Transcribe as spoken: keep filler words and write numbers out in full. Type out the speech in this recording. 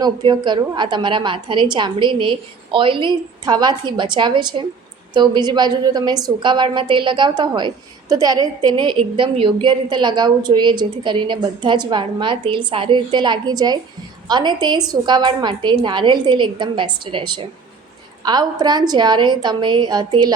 ઉપયોગ કરો. આ તમારા માથાની ચામડીને ઓઇલી થવાથી બચાવે છે. તો બીજી બાજુ જો તમે સૂકા વાળમાં તેલ લગાવતા હોય તો ત્યારે તેને એકદમ યોગ્ય રીતે લગાવવું જોઈએ, જેથી કરીને બધા જ વાળમાં તેલ સારી રીતે લાગી જાય અને તે સૂકા વાળ માટે નારિયેળ તેલ એકદમ બેસ્ટ રહેશે. આ ઉપરાંત જ્યારે તમે તેલ.